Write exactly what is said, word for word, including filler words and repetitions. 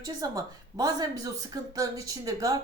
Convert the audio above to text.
Ama bazen biz o sıkıntıların içinde gark.